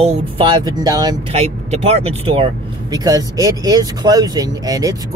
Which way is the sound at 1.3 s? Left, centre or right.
Right.